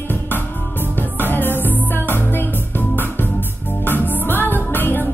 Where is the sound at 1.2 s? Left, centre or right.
Left.